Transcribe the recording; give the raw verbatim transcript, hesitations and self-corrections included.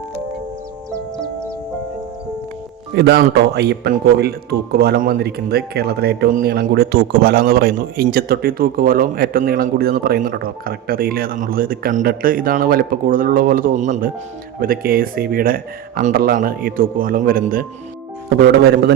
ഇതാണ് കേട്ടോ അയ്യപ്പൻ കോവിൽ തൂക്കുപാലം വന്നിരിക്കുന്നത്. കേരളത്തിലെ ഏറ്റവും നീളം കൂടിയ തൂക്കുപാലം എന്ന് പറയുന്നു. ഇഞ്ചത്തൊട്ടി തൂക്കുപാലവും ഏറ്റവും നീളം കൂടിയതെന്ന് പറയുന്നുണ്ട് കേട്ടോ. കറക്റ്റ് അറിയില്ല ഏതാണെന്നുള്ളത്. ഇത് കണ്ടിട്ട് ഇതാണ് വലിപ്പം കൂടുതലുള്ള പോലെ തോന്നുന്നുണ്ട്. അപ്പോൾ ഇത് K S E ബിയുടെ അണ്ടറിലാണ് ഈ തൂക്കുപാലം വരുന്നത്. അപ്പോൾ ഇവിടെ വരുമ്പോൾ.